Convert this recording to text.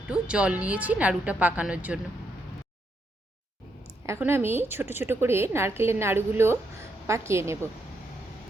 একটু জল নিয়েছি নাড়ুটা পাকানোর জন্য। এখন আমি ছোট ছোট করে নারকেলের নাড়ুগুলো পাকিয়ে নেব।